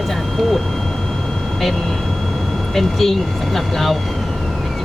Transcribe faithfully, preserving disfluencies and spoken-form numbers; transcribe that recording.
อาจารย์พูด เป็น เป็นจริงสำหรับเรา เป็นจริง